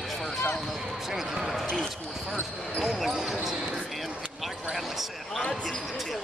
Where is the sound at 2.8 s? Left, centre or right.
Centre.